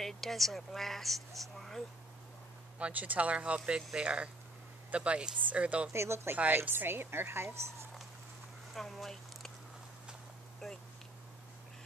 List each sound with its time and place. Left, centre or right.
0.0 s a woman's voice: centre
2.8 s speech: right
5.9 s speech: right
6.3 s speech: right
6.7 s a woman's voice: right
8.7 s speech: centre
10.6 s a woman's voice: centre